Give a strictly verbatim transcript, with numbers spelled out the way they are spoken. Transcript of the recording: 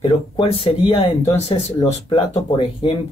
Pero ¿cuál sería entonces los platos, por ejemplo?